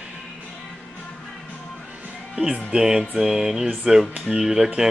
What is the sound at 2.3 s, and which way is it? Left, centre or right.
Speech, right.